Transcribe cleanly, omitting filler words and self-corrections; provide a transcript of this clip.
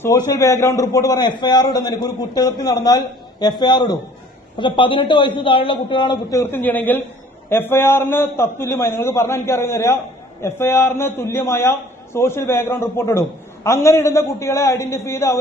Social background report പറഞ്ഞ FIR ഇടുന്ന, ഒരു കുറ്റകൃത്യം നടന്നാൽ FIR ഇടും. പക്ഷെ 18 വയസ്സിന് താഴെയുള്ള കുട്ടികളാണ് കുറ്റകൃത്യം ചെയ്യണമെങ്കിൽ FIRന് തത്തുല്യമായി, നിങ്ങൾക്ക് പറഞ്ഞാൽ എനിക്കറിയുന്നറിയാം, FIRന് തുല്യമായ social background report ഇടും. അങ്ങനെ ഇടുന്ന കുട്ടികളെ ഐഡന്റിഫൈ ചെയ്ത്.